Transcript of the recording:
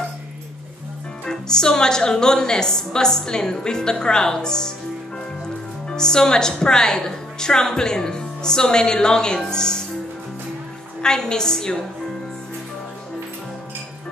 So much aloneness bustling with the crowds. So much pride trampling so many longings. I miss you.